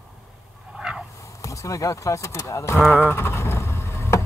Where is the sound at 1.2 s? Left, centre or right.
Left.